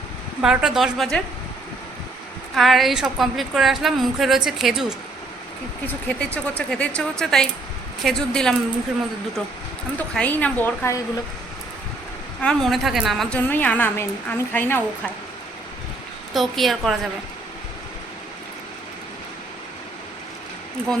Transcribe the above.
12টা 10 বাজে, আর এই সব কমপ্লিট করে আসলাম। মুখে রয়েছে খেজুর, কিছু খেতে ইচ্ছে করছে, খেতে ইচ্ছে করছে, তাই খেজুর দিলাম মুখের মধ্যে দুটো। আমি তো খাই না, বর খায় এগুলো, আমার মনে থাকে না, আমার জন্যই আনা মেন, আমি খাই না, ও খায়, তো কী আর করা যাবে।